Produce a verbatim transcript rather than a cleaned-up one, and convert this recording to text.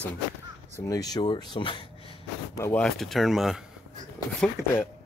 Some, some new shorts. Some my wife to turn my, look at that.